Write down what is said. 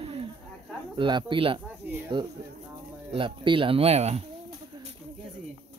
La pila nueva.